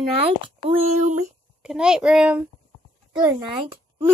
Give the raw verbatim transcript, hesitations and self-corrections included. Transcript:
Night room. Good night, room. Good night.